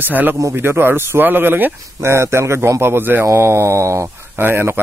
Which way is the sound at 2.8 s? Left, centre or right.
Right.